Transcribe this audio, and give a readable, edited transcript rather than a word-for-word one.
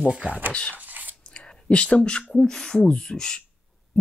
Equivocadas. Estamos confusos.